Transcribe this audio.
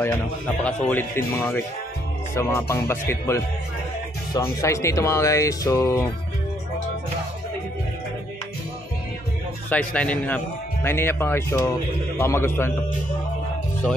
Ayan o, napaka-solid din mga guys sa mga pang basketball. So ang size nito mga guys, so size 9.5. 9.5 mga guys, so baka magustuhan to. So